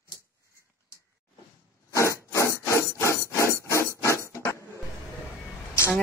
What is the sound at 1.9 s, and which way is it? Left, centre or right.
Wood, left.